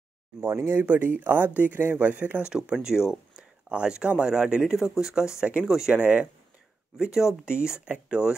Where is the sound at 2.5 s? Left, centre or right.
Centre.